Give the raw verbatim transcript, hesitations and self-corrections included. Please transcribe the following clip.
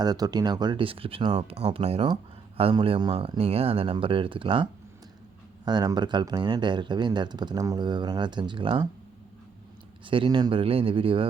அதை தொட்டினா கூட description open ஆயிரும். அது மூலியமாக நீங்கள் அந்த நம்பரை எடுத்துக்கலாம். அந்த நம்பருக்கு கால் பண்ணிங்கன்னா டைரெக்டாகவே இந்த இடத்த பற்றின முழு விவரங்களை தெரிஞ்சுக்கலாம். சரி நண்பர்களே, இந்த வீடியோவை.